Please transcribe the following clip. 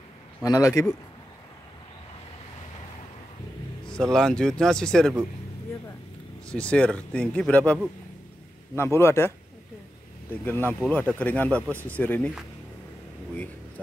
Mana lagi, Bu? Selanjutnya sisir, Bu. Iya, Pak. Sisir tinggi berapa, Bu? 60 ada? Ada. Tinggi 60 ada keringan, Pak Bos, sisir ini. Wih.